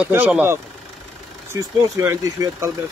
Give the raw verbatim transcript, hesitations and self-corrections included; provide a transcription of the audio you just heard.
ان شاء الله. Suspension عندي شوية قلب.